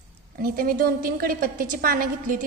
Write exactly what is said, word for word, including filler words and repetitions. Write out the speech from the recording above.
आणि इथे मी दोन तीन कढीपत्त्याची पानं घेतली होती.